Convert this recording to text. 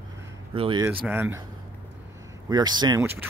Really is, man. We are sandwiched between.